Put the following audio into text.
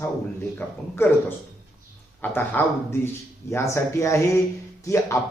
उल्लेख आपण करत असतो. आता हा उद्देश यासाठी आहे की.